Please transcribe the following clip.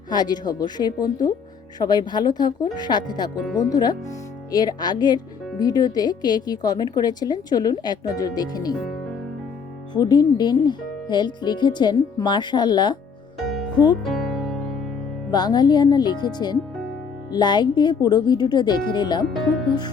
হাজির হব। সেই পর্যন্ত সবাই ভালো থাকুন, সাথে থাকুন। বন্ধুরা, এর আগের ভিডিওতে কে কি কমেন্ট করেছিলেন চলুন এক নজর দেখে নিই। ফুডিন ডিন হেলথ লিখেছেন, মাশাআল্লাহ খুব। বাঙালিয়ানা লিখেছেন, লাইক দিয়ে পুরো ভিডিওটা দেখে নিলাম, খুব।